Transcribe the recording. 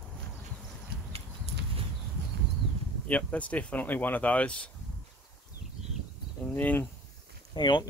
Yep, that's definitely one of those. And then, hang on,